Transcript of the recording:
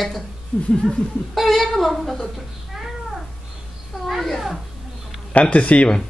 Pero ya no vamos nosotros. No, ya no. Antes sí iban.